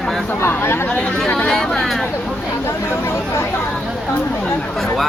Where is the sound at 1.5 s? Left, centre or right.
Centre.